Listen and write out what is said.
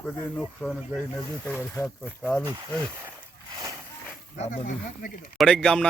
બધી નુકસાન ગઈ નથી તો વરસાદ તો ચાલુ જ છે આ બધું. વડેક ગામના.